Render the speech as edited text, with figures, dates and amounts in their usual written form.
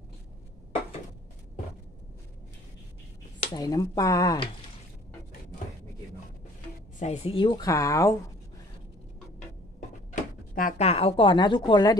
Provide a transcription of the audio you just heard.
ใส่น้ำปลา ใส่ซีอิ๊วขาว กะเอาก่อนนะทุกคนแล้ว